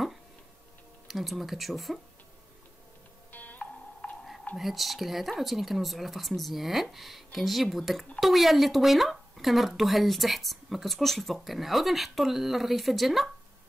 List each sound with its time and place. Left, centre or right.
1.0 s speech: centre
3.3 s music: left
4.6 s speech: centre